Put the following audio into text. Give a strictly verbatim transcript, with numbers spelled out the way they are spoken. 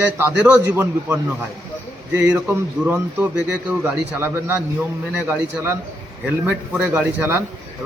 তাদেরও জীবন বিপন্ন হয়। যে এইরকম দুরন্ত বেগে কেউ গাড়ি চালাবেন না, নিয়ম মেনে গাড়ি চালান, হেলমেট পরে গাড়ি চালান।